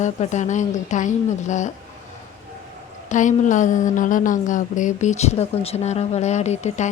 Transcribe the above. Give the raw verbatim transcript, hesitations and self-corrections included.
But ஆனால் எங்களுக்கு time இல்லை. டைம் இல்லாததுனால நாங்கள் அப்படியே பீச்சில் கொஞ்ச நேரம் விளையாடிட்டு டைம்.